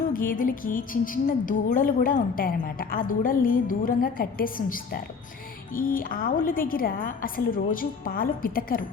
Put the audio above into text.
గేదెలకి చిన్న చిన్న దూడలు కూడా ఉంటాయన్నమాట. ఆ దూడల్ని దూరంగా కట్టేసి ఉంచుతారు. ఈ ఆవుల దగ్గర అసలు రోజు పాలు పితకరు.